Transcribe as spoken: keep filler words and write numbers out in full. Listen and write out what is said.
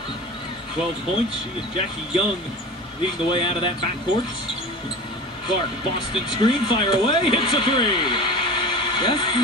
twelve points. She and Jackie Young leading the way out of that backcourt. Clark, Boston screen, fire away, hits a three. Yes.